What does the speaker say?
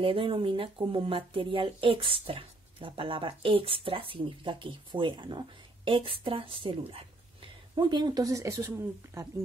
Le denomina como material extra. La palabra extra significa que fuera, ¿no? Extracelular. Muy bien, entonces eso es un